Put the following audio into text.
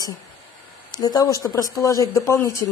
Для того, чтобы расположить дополнительные